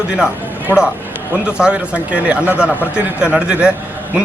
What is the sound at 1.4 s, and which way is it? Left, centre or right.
Speech, centre.